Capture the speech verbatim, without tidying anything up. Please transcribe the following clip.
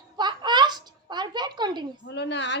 Past perfect continuous. হলো না। আর।